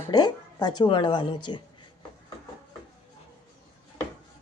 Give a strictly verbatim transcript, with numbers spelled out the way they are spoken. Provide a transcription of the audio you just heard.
આપણે પાછું વણવાનું છે.